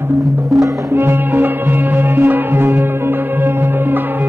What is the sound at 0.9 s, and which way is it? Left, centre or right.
Music, right.